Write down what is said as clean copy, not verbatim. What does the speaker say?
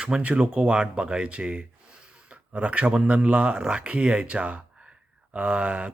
दुश्मनची लोकं वाट बघायचे. रक्षाबंधनला राखी यायच्या.